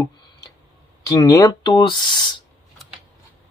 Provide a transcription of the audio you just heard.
500.